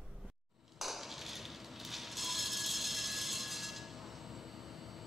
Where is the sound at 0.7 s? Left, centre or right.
Centre.